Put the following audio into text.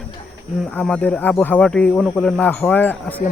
আমাদের আবহাওয়াটি অনুকূলে না হয় আজকে।